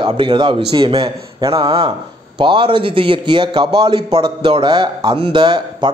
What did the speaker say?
அப்படிங்கிறதா விஷயமே. ஏன்னா பாரஞ்சித் இயக்கிய கபாலி படத்தோட அந்த